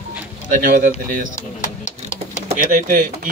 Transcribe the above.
ధన్యవాదాలు తెలియజేస్తున్నాను. ఏదైతే ఈ